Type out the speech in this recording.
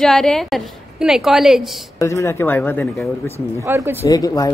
जा रहे हैं नहीं कॉलेज। कॉलेज में जाके वाइवा देने का है और कुछ नहीं है। और कुछ एक वाइवा।